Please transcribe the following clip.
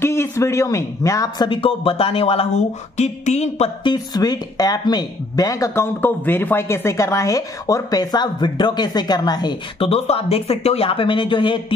कि इस वीडियो में मैं आप सभी को बताने वाला हूं कि तीन पत्ती स्वीट ऐप में बैंक अकाउंट को वेरीफाई कैसे करना है और पैसा विड्रॉ कैसे करना है। तो दोस्तों आप देख सकते हो यहाँ पे मैंने जो है